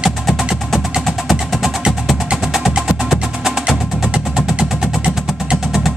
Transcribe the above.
(no speech)